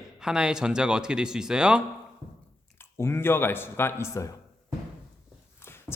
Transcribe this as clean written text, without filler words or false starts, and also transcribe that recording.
하나의 전자가 어떻게 될 수 있어요? 옮겨갈 수가 있어요.